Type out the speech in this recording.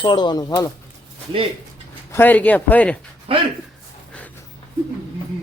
છોડવાનું. હાલો. લે. ફેર ગયા ફેર. ફેર.